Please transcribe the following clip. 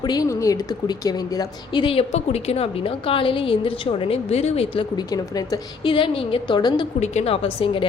அப்படியே நீங்கள் எடுத்து குடிக்க வேண்டியதான். இதை எப்போ குடிக்கணும் அப்படின்னா காலையில் எந்திரிச்ச உடனே வெறும் வயிற்றுல குடிக்கணும் ஃப்ரெண்ட்ஸ். இதை நீங்கள் தொடர்ந்து குடிக்கணும்னு அவசியம் கிடையாது.